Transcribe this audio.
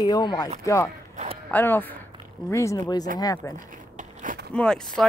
Oh my god. I don't know if reasonably is gonna happen. More like slide.